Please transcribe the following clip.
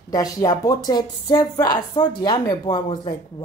That she aborted several. I saw the amebo, I was like,